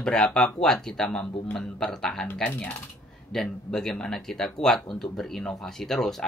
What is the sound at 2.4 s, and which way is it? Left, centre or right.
Speech, left.